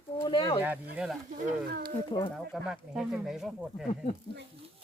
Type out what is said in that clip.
ปูแล้ว ยาดีแล้วล่ะ โอ้โห เราก็มักนี่เฮ็ดจังได๋บ่โพดแท้